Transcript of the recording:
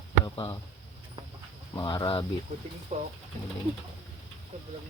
Ano pa, oh. Mga rabbit. Galing.